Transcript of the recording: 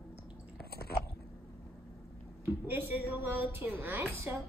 This is a little too much, so.